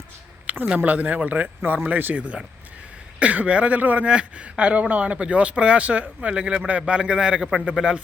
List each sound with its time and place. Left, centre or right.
0.4 s speech: right